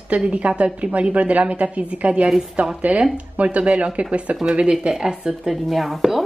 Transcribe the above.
Tutto dedicato al primo libro della Metafisica di Aristotele, molto bello anche questo, come vedete è sottolineato.